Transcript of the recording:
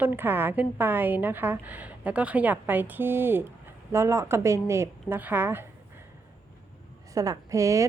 ต้นขาขึ้นไปนะคะ แล้วก็ขยับไปที่เลาะๆกระเบนเหน็บนะคะ สลักเพชร